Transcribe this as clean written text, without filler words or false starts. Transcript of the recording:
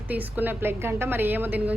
తీసుకునే ప్లగ్ అంట. మరి ఏమో దీని గురించి.